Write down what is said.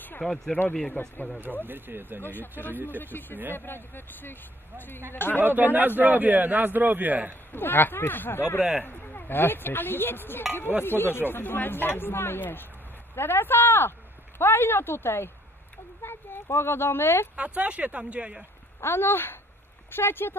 To zdrowie gospodarzowi. Wiecie jedzenie, jedzcie, że jecie wszyscy, nie? No to na zdrowie, na zdrowie. Ach, pyszne. Dobre. Ach, pyszne. Gospodarzowi. Teresa! Fajno tutaj. Pogodomy. A co się tam dzieje? Ano, przecie to.